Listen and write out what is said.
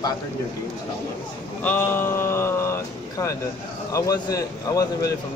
Pattern your game around him? Kinda. I wasn't really familiar.